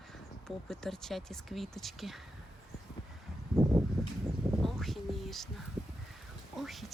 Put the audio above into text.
Попи торчать із квіточки. Ох і ніжно. Ох і.